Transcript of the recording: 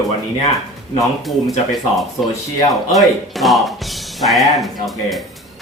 วันนี้เนี่ยน้องภูมิจะไปสอบโซเชียล เอ้ย สอบ science โอเค